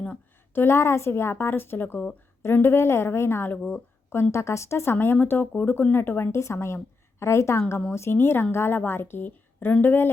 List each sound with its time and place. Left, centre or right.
0.5 s a woman's voice: left